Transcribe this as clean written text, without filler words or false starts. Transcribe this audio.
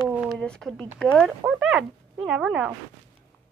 This could be good or bad. We never know.